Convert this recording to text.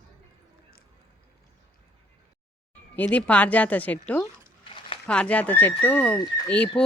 ఇది పారిజాత చెట్టు. పారిజాత చెట్టు ఈ